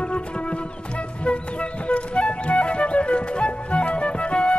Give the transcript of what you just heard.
(no speech)